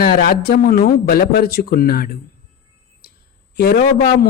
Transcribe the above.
రాజ్యమును బలపరుచుకున్నాడు. యరొబాము.